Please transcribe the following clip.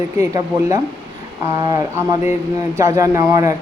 এটা বললাম। আর আমাদের যা যা নেওয়ার আর।